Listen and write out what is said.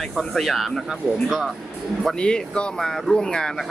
ไอคอนสยามนะครับผมก็วันนี้ก็มาร่วมงานนะครับ